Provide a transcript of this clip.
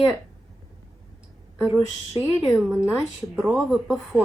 Розширюємо наші брови по формі.